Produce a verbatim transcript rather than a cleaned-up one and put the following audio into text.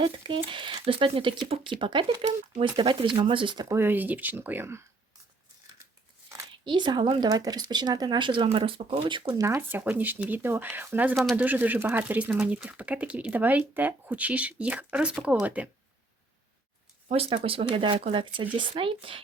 Достатньо такі пухкі пакетики. Ось давайте візьмемо з ось такою ось дівчинкою. І загалом давайте розпочинати нашу з вами розпаковочку на сьогоднішнє відео. У нас з вами дуже-дуже багато різноманітних пакетиків, і давайте хочеш їх розпаковувати. Ось так ось виглядає колекція Disney.